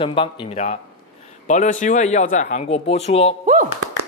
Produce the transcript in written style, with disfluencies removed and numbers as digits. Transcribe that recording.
城邦입니다。保留协会要在韩国播出喽。